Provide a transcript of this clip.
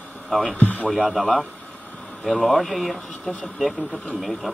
Dá uma olhada lá. É loja e assistência técnica também, tá?